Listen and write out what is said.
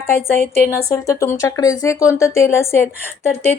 टाकायचं आहे. ते नसेल तर तुमच्याकडे जे कोणतं तेल असेल तर ते.